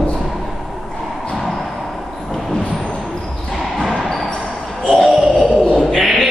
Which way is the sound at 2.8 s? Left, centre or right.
Centre.